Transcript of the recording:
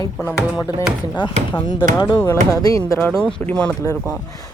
பண்ணும்போது மட்டும்தான் இருந்துச்சுன்னா அந்த ராடும் விலகாது, இந்த ராடும் பிடிமானத்தில் இருக்கும்.